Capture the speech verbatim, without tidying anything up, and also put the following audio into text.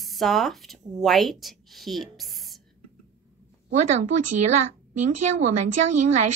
Soft white heaps. 我等不及了，明天我们将迎来。